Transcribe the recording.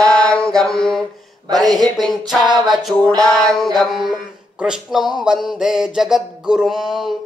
బర్హి పింఛావచూడాంగం కృష్ణం వందే జగద్గురుం.